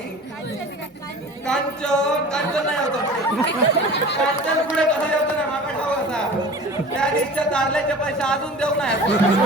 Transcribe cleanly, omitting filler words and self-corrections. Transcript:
कांचन, कांचन नाही होतं पुढे. कांचन पुढे कसं येतं ना, माका ठाऊक असा. त्या दिवशीच्या तारल्याचे पैसे अजून देऊ नाही.